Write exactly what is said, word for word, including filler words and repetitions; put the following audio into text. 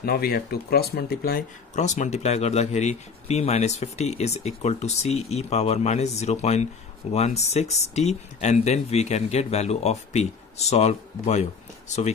Now we have to cross multiply. Cross multiply गर्दाखेरि P minus fifty is equal to C e power minus zero point one six T, and then we can get value of P. Solve भयो। So we.